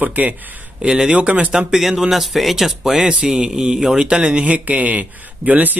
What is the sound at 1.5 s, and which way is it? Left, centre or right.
Speech, centre.